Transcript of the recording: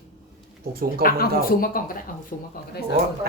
หกสูง 99,000 เอาหกสูงมาก่อนก็ได้ เอาหกสูงมาก่อนก็ได้ โอ้